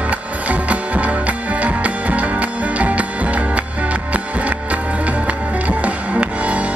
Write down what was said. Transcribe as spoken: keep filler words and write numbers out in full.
(no speech)